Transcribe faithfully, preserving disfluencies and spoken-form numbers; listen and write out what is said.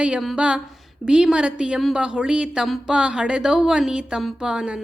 ಎಂಬ ಭೀಮರತಿ ಎಂಬ ಹೊಳಿ ತಂಪ ಹಡೆದವ್ವ ನೀ ತಂಪ ನನ್ನ.